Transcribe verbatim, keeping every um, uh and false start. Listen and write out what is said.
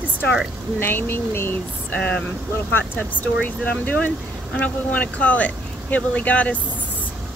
To start naming these um, little hot tub stories that I'm doing. I don't know if we want to call it Hibbly Goddess.